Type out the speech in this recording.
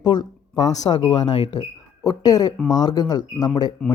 ഇപ്പോൾ പാസ്സാകുവാനായിട്ട് ഒട്ടേറെ മാർഗങ്ങൾ നമ്മുടെ.